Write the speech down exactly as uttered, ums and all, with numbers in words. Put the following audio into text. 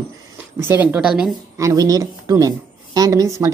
Seven total men and we need two men. And means.